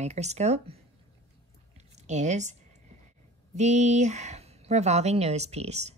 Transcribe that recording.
Microscope is the revolving nosepiece.